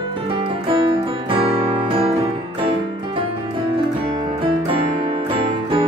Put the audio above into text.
(no speech)